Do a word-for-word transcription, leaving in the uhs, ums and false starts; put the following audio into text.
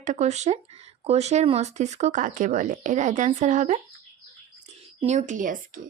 একটা কোশ্চেন, কোষের মস্তিষ্ক কাকে বলে? এর রাইট অ্যান্সার হবে নিউক্লিয়াসকে।